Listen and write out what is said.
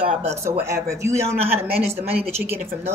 Starbucks or whatever. If you don't know how to manage the money that you're getting from those